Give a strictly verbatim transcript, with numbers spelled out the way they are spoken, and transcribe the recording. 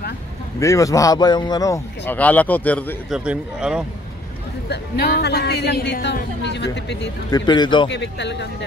Hindi, mas mahaba yung ano. Akala ko thirty, thirty ano. No, konti lang dito. Medyo matipid dito. Tipid dito. Quebec talaga ang.